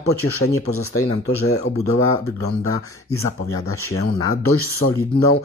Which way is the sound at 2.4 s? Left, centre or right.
Left.